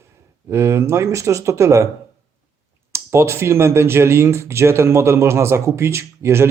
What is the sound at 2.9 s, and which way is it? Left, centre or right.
Speech, right.